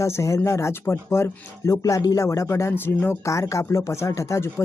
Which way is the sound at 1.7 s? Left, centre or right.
Left.